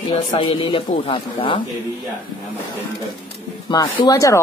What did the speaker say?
ဒီစာရွက်လေးလည်းပို့ထားပြီးသား။ မသူကကြတော့